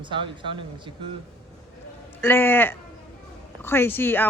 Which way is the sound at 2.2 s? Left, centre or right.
Centre.